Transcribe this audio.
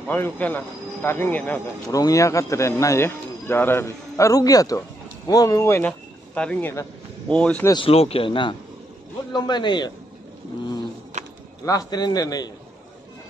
और रुके ना, टर्निंग है ना उधर। रोंगिया का ट्रेन ना ये जा रहा है अभी। अरे रुक गया तो। वो है ना, टर्निंग है ना। वो इसलिए स्लो किया है ना। बहुत लंबा नहीं है। लास्ट ट्रेन नहीं है।